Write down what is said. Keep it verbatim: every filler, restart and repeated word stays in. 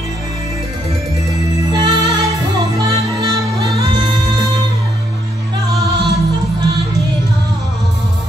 สายผู้ฟังลำเพลิน รอสงสารให้น้อง